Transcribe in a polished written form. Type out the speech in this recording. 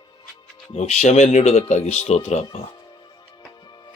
ನೀವು ಕ್ಷಮೆ ನೀಡೋದಕ್ಕಾಗಿ ಸ್ತೋತ್ರ ಅಪ್ಪ.